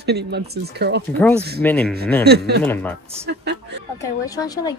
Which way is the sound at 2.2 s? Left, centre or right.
Right.